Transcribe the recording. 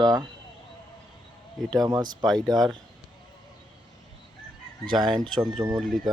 এটা আমার spider giant চন্দ্রমল্লিকা।